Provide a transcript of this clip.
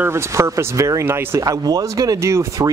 Serve its purpose very nicely. I was gonna do 3